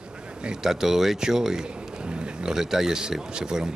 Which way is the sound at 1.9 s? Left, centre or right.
Right.